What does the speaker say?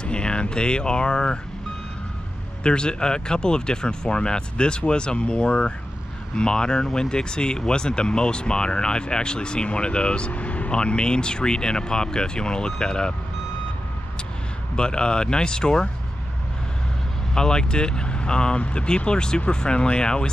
And they are, there's a couple of different formats. This was a more modern Winn-Dixie. It wasn't the most modern. I've actually seen one of those on Main Street in Apopka if you want to look that up. But nice store. I liked it. The people are super friendly. I always